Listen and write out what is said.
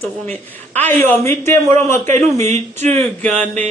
Fún mi, ayọ̀ mi dé, mo rọ́mọ kẹ́, inú mi dùn gan ni.